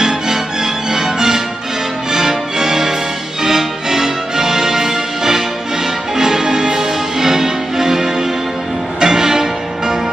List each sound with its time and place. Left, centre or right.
0.9 s music: centre